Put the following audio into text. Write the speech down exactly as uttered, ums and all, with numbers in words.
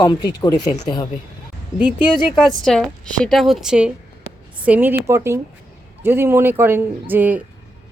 Complete করে ফেলতে হবে। দ্বিতীয় যে কাজটা সেটা হচ্ছে সেমি রিপোর্টিং। যদি মনে করেন যে।